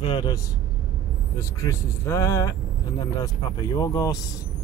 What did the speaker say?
There's Chris is there, and then there's Papagiorgos.